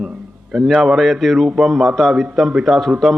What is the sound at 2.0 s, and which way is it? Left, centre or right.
Speech, centre.